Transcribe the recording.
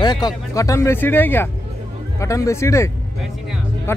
Cotton bedsheet है क्या? Cotton bedsheet है?